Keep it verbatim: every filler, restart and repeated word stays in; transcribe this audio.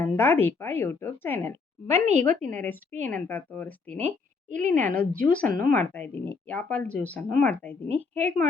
Nandadeepa YouTube channel. ಬನ್ನಿ, ಇವತ್ತಿನ recipe ಏನಂತ ತೋರಿಸ್ತೀನಿ. ಇಲ್ಲಿ ನಾನು ಜ್ಯೂಸನ್ನು ಮಾಡ್ತಾಯಿದ್ದೀನಿ, ಆ್ಯಪಲ್ ಜ್ಯೂಸನ್ನು ಮಾಡ್ತಾಯಿದ್ದೀನಿ. ಹೇಗೆ.